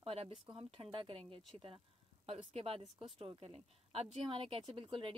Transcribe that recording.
और अब इसको हम ठंडा करेंगे अच्छी तरह और उसके बाद इसको स्टोर कर लेंगे। अब जी हमारा केचप बिल्कुल रेडी।